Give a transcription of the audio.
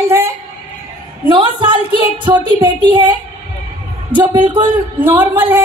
है। 9 साल की एक छोटी बेटी है जो बिल्कुल नॉर्मल है।